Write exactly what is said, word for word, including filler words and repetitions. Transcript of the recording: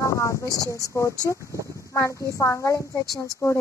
Harvest చేసుకోవచ్చు. మనకి fungal infections కూడా.